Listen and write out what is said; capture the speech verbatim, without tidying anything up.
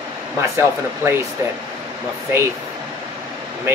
Myself in a place that my faith may